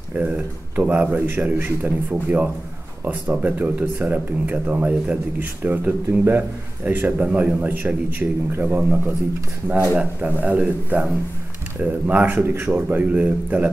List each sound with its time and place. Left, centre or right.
0.7 s a man's voice: right
10.4 s a man's voice: right